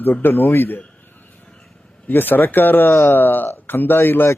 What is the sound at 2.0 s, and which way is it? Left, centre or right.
Speech, left.